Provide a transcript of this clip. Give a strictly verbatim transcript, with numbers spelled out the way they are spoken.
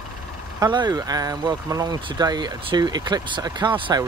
Hello and welcome along today to Eclipse Car Sales.